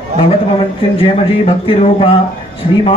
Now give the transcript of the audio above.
பவத் மமத்தின் ஜெயமஜி பக்தி ரூபா ஸ்ரீ.